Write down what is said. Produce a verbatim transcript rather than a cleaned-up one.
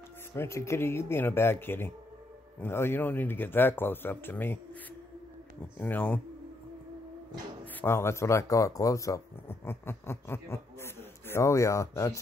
Frenchy kitty, you being a bad kitty. No, you don't need to get that close up to me. You know. Wow, that's what I call a close up. Oh, yeah, that's.